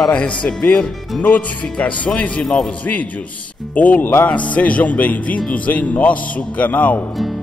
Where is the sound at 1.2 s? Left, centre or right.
Left.